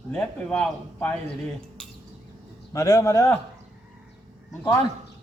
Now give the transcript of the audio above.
แล้วไปเว้าไปเลยดิ มาเด้อ มาเด้อ มังกร